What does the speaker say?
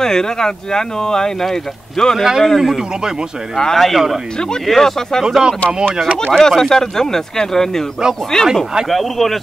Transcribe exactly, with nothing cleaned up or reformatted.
Here kana kuti ano ainaika. Imi muti urombo imhosva here? Aiwa. Tiri kuti Ndoda kumamonya. Tiri kuti sasarudze munhu asikaenderani newe ba. Simbo. Uri kuona.